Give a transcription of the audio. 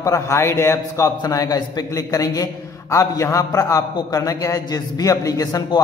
पर hide apps का option आएगा, इस पर क्लिक करेंगे। अब यहाँ पर आपको करना क्या है, जिस भी एप्लीकेशन को